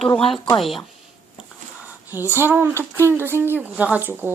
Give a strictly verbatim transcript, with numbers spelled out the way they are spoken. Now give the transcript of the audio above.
할 거예요. 이 새로운 토핑도 생기고 그래가지고.